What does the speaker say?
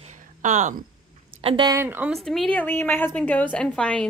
And then almost immediately my husband goes and finds